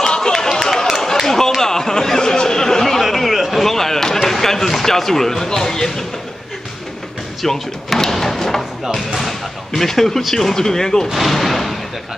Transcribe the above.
悟空了，录了，悟空来了，那个杆子加速了。七王拳，不知道，我没有看卡通。你没看过七龙珠？没看过？没在看。